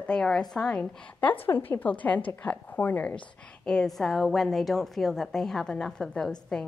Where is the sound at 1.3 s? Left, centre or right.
Left.